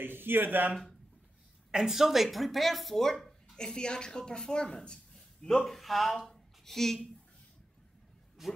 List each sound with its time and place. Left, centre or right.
0.0 s speech: right
1.7 s a woman's voice: centre
3.5 s speech: left
5.1 s a sound: centre
5.7 s speech: centre
8.4 s speech: centre